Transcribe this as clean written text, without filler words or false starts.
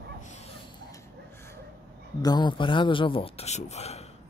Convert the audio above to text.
Dá uma parada, já volta, chuva.